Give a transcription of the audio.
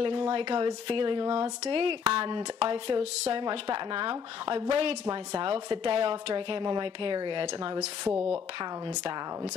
Like I was feeling last week, and I feel so much better now. I weighed myself the day after I came on my period and I was 4 pounds down.